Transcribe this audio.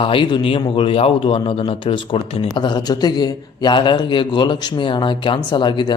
ಆ 5 ನಿಯಮಗಳು ಯಾವುದು ಅನ್ನೋದನ್ನ ತಿಳಿಸ್ಕೊಡ್ತೀನಿ. ಅದರ ಜೊತೆಗೆ ಯಾರ್ಯಾರಿಗೆ ಗೃಹಲಕ್ಷ್ಮಿ ಹಣ ಕ್ಯಾನ್ಸಲ್ ಆಗಿದೆ.